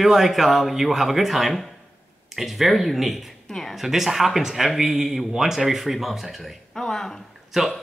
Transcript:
Feel like you will have a good time. It's very unique. Yeah. So this happens once every 3 months, actually. Oh, wow. So.